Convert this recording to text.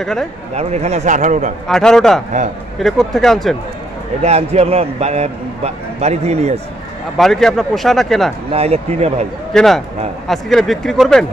এখানে? কারণ এখানে আছে 18টা। 18টা? হ্যাঁ। এটা কোত্থেকে আনছেন? এটা আনছি আমরা বাড়ি থেকে নিয়ে আসছি। বাড়ি কি আপনার পোষা না কেনা? না, এটা কিনে ভাই। কেনা? হ্যাঁ। আজকে গেলে বিক্রি করবেন?